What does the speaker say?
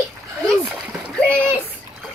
Chris! Chris!